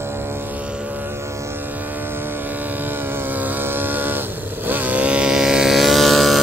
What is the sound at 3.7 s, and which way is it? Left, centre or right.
Vehicle, right.